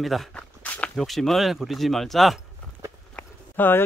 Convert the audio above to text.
욕심을 부리지 말자. 자,